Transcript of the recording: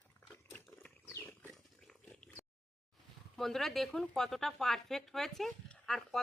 বন্ধুরা দেখুন কতটা পারফেক্ট হয়েছে আর।